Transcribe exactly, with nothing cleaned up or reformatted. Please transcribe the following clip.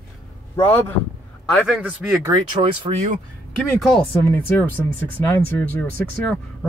Rob, I think this would be a great choice for you. Give me a call, seven eight zero, seven six nine, zero zero six zero, or